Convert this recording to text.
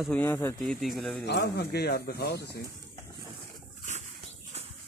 سوئیاں فیر 30 30 کلو وی دے۔ آہ اگے یار دکھاؤ تسیں۔